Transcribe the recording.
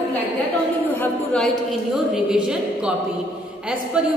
Like that only you have to write in your revision copy. As per you.